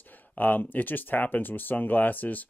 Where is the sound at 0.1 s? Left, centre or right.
Left.